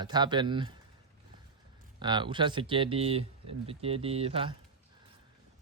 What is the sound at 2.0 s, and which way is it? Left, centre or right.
Speech, centre.